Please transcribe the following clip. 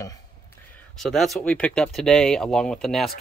So that's what we picked up today, along with the NASCAR.